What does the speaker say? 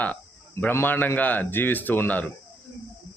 బ్రహ్మాండంగా జీవిస్తూ ఉన్నారు.